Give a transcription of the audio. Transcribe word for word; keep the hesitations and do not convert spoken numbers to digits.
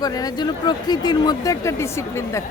করেন, এর জন্য প্রকৃতির মধ্যে একটা ডিসিপ্লিন দেখা।